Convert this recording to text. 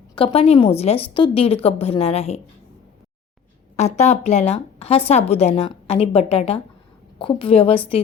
कपाने मोजल्यास तो 1.5 कप भरणार आहे. आता आपल्याला हा साबुदाणा आणि बटाटा खूप व्यवस्थित.